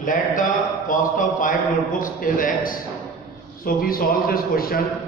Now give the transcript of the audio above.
Let the cost of 5 notebooks is X. So we solve this question.